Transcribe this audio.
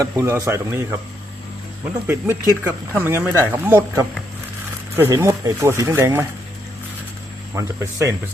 คุณเราใส่ตรงนี้ครับ มันต้องปิดมิดชิดครับ ถ้าไม่งั้นไม่ได้ครับ มดครับ เคยเห็นมดไอตัวสีแดงๆไหม มันจะเป็นเส้นเป็น